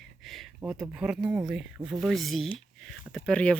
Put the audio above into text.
От обгорнули в лозі. А тепер я